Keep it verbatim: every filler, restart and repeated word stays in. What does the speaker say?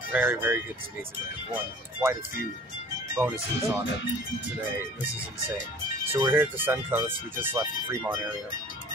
Very, very good to me today. I've won quite a few bonuses on it today. This is insane. So we're here at the Suncoast. We just left the Fremont area.